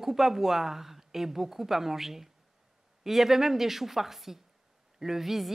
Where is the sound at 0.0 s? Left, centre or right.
Centre.